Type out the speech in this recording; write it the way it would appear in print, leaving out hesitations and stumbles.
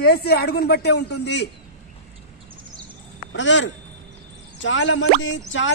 వేసే అడుగుని బట్టే ఉంటుంది. బ్రదర్, చాలా మంది చాలా.